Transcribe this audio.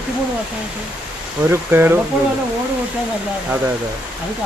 3 വർഷമായിട്ട് ഒരു കേടും വല്ലപ്പോഴും വല്ല ഓട് പൊട്ടിയാന്നല്ലാതെ. അതെ അതെ. അത്.